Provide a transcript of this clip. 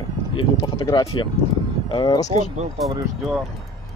Я видел по фотографиям. Расскажи. Капот был поврежден.